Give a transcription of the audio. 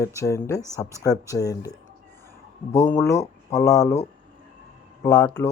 చేయండి, సబ్స్క్రైబ్ చేయండి. భూములు, పొలాలు, ప్లాట్లు.